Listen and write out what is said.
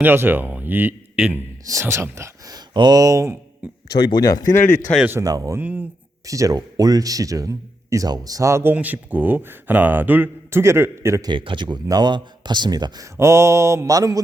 안녕하세요. 이인상사입니다. 저희 뭐냐, 피넬리 타이어에서 나온 피제로 올 시즌 245 4019 하나 둘 두 개를 이렇게 가지고 나와 봤습니다. 많은